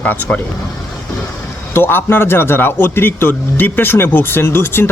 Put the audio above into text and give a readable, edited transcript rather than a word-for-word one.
কাজ করে। তো আপনারা যারা যারা অতিরিক্ত ডিপ্রেশনে ভুগছেন, দুশ্চিন্তা।